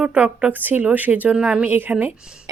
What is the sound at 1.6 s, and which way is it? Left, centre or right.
Speech, right.